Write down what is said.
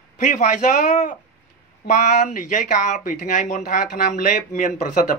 Pfizer បាននិយាយកាលពីថ្ងៃមុនថា ថ្នាំលេបមានប្រសិទ្ធ